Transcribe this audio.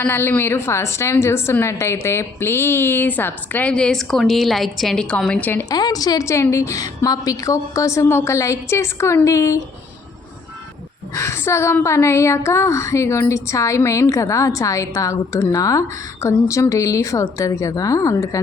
ఛానల్ని మీరు first time చూస్తున్నట్టయితే ప్లీజ్ సబ్స్క్రైబ్ చేసుకోండి, లైక్ చేయండి, కామెంట్ చేయండి అండ్ షేర్ చేయండి. మా పికాక్ కోసం ఒక లైక్ చేసుకోండి. సగం పని అయ్యాక ఇగోండి చాయ్ మెయిన్ కదా, చాయ్ తాగుతున్నా, కొంచెం రిలీఫ్ అవుతుంది కదా అందుకని.